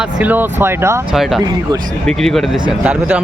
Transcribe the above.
ছিল 6টা, 6টা। বিক্রি করছি। বিক্রি করে দিয়েছেন। তার ভিতরে।